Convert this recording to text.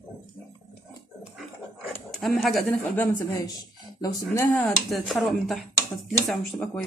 اهم حاجة ايدينا في قلبها ما نسيبهاش، لو سيبناها هتتحرق من تحت، هتتلسع ومش هتبقى كويسة.